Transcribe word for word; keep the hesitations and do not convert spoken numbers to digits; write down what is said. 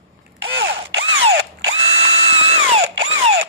(no speech)